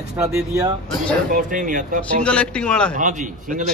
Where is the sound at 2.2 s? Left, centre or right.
Centre.